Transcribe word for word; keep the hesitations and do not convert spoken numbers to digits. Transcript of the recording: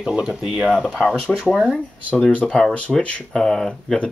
Take a look at the, uh, the power switch wiring. So there's the power switch. Uh, we've got the